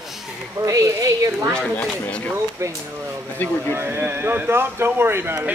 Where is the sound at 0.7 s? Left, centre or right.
Right.